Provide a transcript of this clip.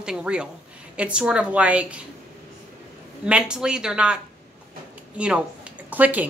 Real. It's sort of like mentally they're not, you know, clicking.